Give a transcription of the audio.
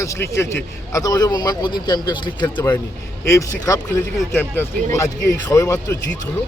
League খেলছে। এত বছর মোহনবাগান কোনোদিন চ্যাম্পিয়ন্স লিগ খেলতে পারেনি। এএফসি কাপ খেলেছে কিন্তু চ্যাম্পিয়ন্স লিগ আজকে এই সবেমাত্র জিত হলো।